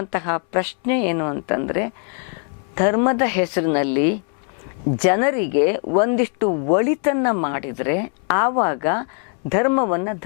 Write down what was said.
ಅಂತಹ ಪ್ರಶ್ನೆ ಏನು ಅಂತಂದರೆ, ಧರ್ಮದ ಹೆಸರಿನಲ್ಲಿ ಜನರಿಗೆ ಒಂದಿಷ್ಟು ಒಳಿತನ್ನು ಮಾಡಿದರೆ ಆವಾಗ ಧರ್ಮವನ್ನು.